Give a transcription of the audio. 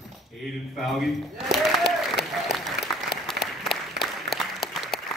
Aiden Falge.